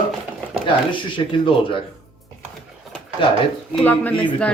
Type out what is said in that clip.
Yani şu şekilde olacak. Gayet iyi, Kulak iyi bir memesi.